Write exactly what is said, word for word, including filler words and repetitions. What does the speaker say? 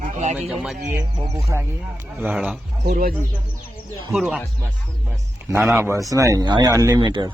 અમે જમવા જઈએ. બહુ ભૂખ લાગી. લહડા. ખોરવા જઈએ, ખોરવા. બસ બસ બસ. ના ના, બસ નહીં, અહીં અનલિમિટેડ.